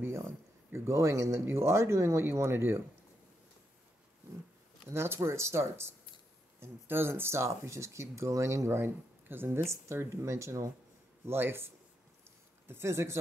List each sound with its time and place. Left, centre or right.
0.7 s speech: right
4.9 s speech: right
11.2 s speech: right